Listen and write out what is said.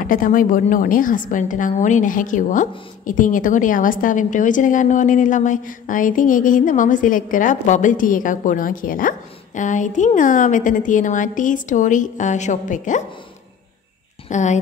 මට තමයි බොන්න ඕනේ, හස්බන්ඩ්ට නම් ඕනේ නැහැ කිව්වා. ඉතින් එතකොට ඒ අවස්ථාවෙන් ප්‍රයෝජන ගන්න ඕනේ නේ ළමයි. ඉතින් ඒක හින්දා මම සිලෙක්ට් කරා බබල් ටී එකක් බොනවා කියලා. ඉතින් මෙතන තියෙනවා T story shop එක.